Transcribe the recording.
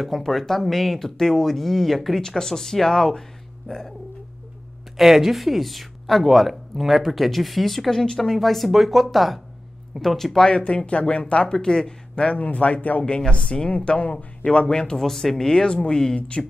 Comportamento, teoria, crítica social. É difícil. Agora, não é porque é difícil que a gente também vai se boicotar. Então, tipo, ah, eu tenho que aguentar porque, né, não vai ter alguém assim, então eu aguento você mesmo e, tipo,